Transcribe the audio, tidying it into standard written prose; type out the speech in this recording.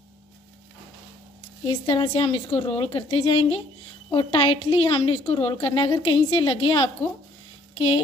इस तरह से हम इसको रोल करते जाएंगे और टाइटली हमने इसको रोल करना है। अगर कहीं से लगे आपको कि